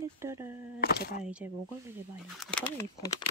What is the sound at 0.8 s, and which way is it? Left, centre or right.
Speech, left.